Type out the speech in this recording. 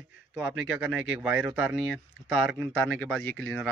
तो आपने क्या करना है कि एक वायर उतारनी है, तार उतारने के बाद ये क्लीनर।